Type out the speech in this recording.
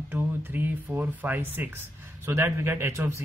2, 3, 4, 5, 6, so that we get h of